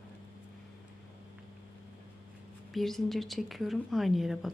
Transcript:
Bir zincir çekiyorum, aynı yere batıyorum.